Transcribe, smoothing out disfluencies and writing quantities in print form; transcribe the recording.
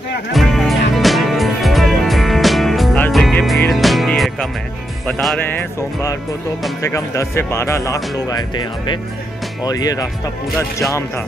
आज देखिए भीड़ हल्की है, कम है। बता रहे हैं सोमवार को तो कम से कम 10 से 12 लाख लोग आए थे यहाँ पे और ये रास्ता पूरा जाम था।